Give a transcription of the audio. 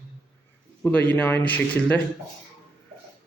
Bu da yine aynı şekilde.